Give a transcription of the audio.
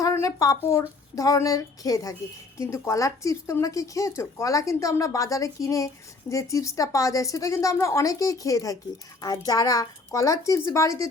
ধরনের পাঁপড় ধরনের খেয়ে থাকি, কিন্তু কলার চিপস তোমরা কি খেয়েছো? কলা কিন্তু আমরা বাজারে কিনে যে চিপসটা পাওয়া যায় সেটা কিন্তু আমরা অনেকেই খেয়ে থাকি। আর যারা কলার চিপস বাড়িতে